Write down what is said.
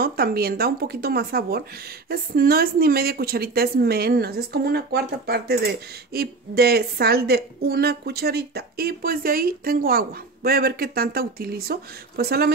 También da un poquito más sabor. No es ni media cucharita, es menos. Es como una cuarta parte de sal de una cucharita. Y pues de ahí tengo agua. Voy a ver qué tanta utilizo. Pues solamente.